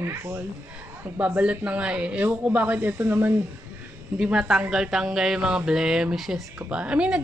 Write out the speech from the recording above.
Pimple. Magbabalat na nga eh. Ewan ko bakit ito naman hindi matanggal-tanggal yung mga blemishes ko pa. I mean,